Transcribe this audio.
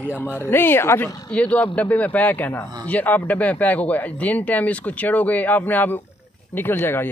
हमारे नहीं, अब ये तो आप डब्बे में पैक है ना। हाँ। ये आप डब्बे में पैक हो गए, दिन टाइम इसको छेड़ोगे अपने आप निकल जाएगा ये।